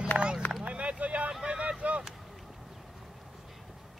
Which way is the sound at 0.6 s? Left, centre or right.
Right.